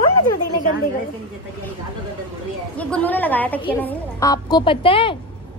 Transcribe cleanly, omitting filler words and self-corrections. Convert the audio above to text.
ये गुन्नू ने लगाया था, क्या मैंने लगाया? आपको पता है?